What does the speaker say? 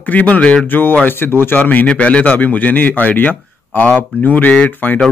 तकरीबन रेट जो आज से 2-4 महीने पहले था, अभी मुझे नहीं आइडिया, आप new rate find out.